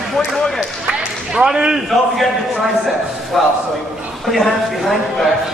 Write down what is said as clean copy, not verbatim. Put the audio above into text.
Ronnie! Don't forget the triceps as well. So you put your hands behind your back.